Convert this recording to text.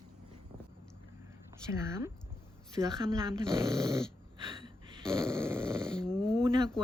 ฉลาม เสือคำรามทำไง โอ้น่ากลัว